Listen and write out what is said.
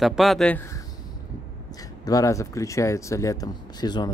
Листопады. Два раза включаются летом сезон.